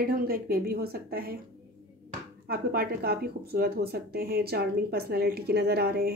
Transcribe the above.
उनका एक बेबी हो सकता है। आपके पार्टनर काफ़ी खूबसूरत हो सकते हैं, चार्मिंग पर्सनालिटी के नज़र आ रहे हैं।